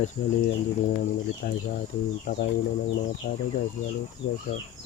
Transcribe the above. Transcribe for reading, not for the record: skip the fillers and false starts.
Guys, bali, andito na naman ulit tayo sa ating pakainan ng mga pato, guys. Bali, ito guys, oh.